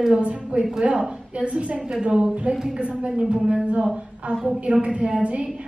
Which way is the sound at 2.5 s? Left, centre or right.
Centre.